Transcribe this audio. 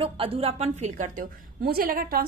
लोग अधूरापन फील करते हो। मुझे लगा।